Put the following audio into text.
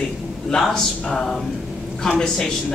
Last conversation.